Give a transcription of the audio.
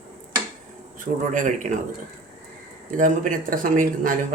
ചൂടോടെ കഴിക്കണം അത്. ഇതാകുമ്പോൾ പിന്നെ എത്ര സമയം ഇരുന്നാലും.